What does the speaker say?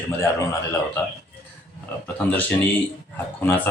मध्ये आढळून आलेला होता. प्रथमदर्शनी हा खुनाचा.